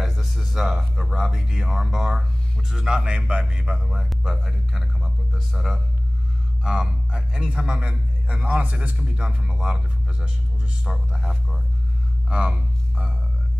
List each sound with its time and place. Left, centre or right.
0.0 s a sound: centre
2.7 s a man's voice: centre
11.1 s a man's voice: centre